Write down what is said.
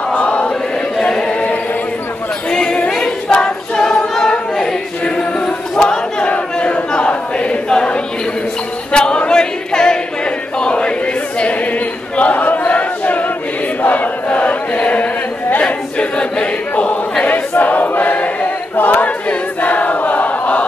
Holiday. We reach bachelor may choose one that will not fade the use. Nor repay with coy disdain. Love that should be loved again. Then to the maple haste away, for 'tis now a